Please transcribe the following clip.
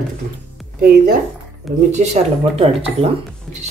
எடுத்துக்கலாம். இப்போ இதை ஒரு மிக்சி ஜாரில் போட்டு அடிச்சுக்கலாம்.